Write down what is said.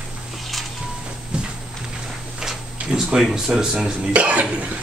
East Cleveland citizens in East Cleveland.